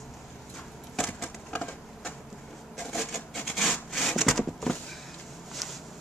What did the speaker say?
(no speech)